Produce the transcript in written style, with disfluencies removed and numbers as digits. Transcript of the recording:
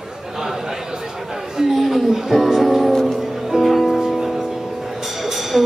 Many a puzzle.